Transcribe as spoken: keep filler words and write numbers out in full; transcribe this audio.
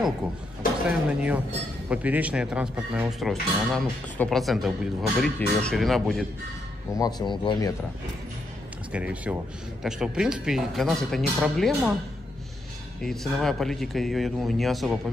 А поставим на нее поперечное транспортное устройство. Она, ну, сто процентов будет в габарите, ее ширина будет, ну, максимум два метра, скорее всего. Так что, в принципе, для нас это не проблема. И ценовая политика ее, я думаю, не особо поменяется.